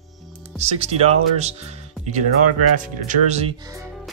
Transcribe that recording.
$60, you get an autograph, you get a jersey.